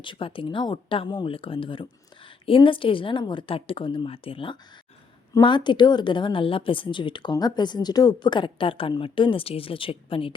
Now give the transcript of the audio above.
வச்சு பார்த்திங்கன்னா ஒட்டாமல் உங்களுக்கு வந்து வரும். இந்த ஸ்டேஜில் நம்ம ஒரு தட்டுக்கு வந்து மாற்றிடலாம். மாற்றிட்டு ஒரு தடவை நல்லா பிசைஞ்சு விட்டுக்கோங்க. பிசைஞ்சிட்டு உப்பு கரெக்டாக இருக்கான்னு மட்டும் இந்த ஸ்டேஜில் செக் பண்ணிவிட்டு.